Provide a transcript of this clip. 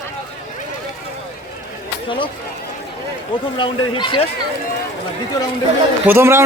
চলো, প্রথম রাউন্ডের হিট শেষ, এবার দ্বিতীয় রাউন্ডে। প্রথম রাউন্ড।